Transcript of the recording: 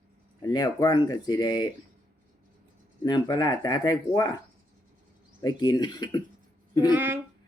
คันแล้วก่อนก็สิได้น้ำปลาร้าตาไทยครัวไปกิน งาน